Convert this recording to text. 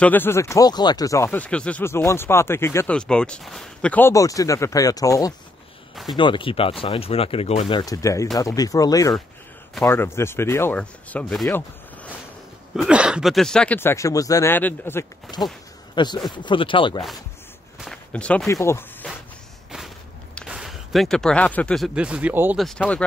So this was a toll collector's office because this was the one spot they could get those boats. The coal boats didn't have to pay a toll. Ignore the keep out signs. We're not going to go in there today. That'll be for a later part of this video or some video. But this second section was then added for the telegraph. And some people think that perhaps that this is the oldest telegraph.